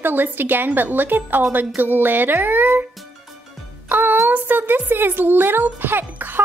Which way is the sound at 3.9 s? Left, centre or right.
Right.